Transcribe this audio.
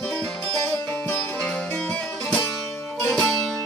(no speech)